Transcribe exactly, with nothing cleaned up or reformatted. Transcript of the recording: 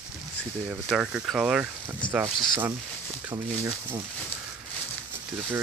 See, they have a darker color that stops the sun from coming in your home. Did a very